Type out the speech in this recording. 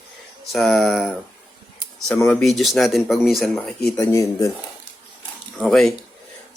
Sa mga videos natin pag minsan makikita nyo yun dun. Okay.